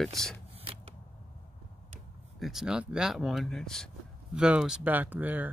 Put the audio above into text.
It's not that one, it's those back there.